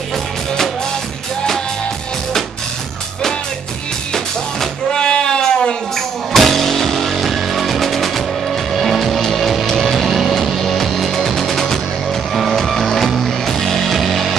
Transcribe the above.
From the happy guy, found a key on the ground.